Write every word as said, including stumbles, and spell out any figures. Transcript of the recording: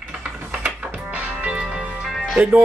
Ignore.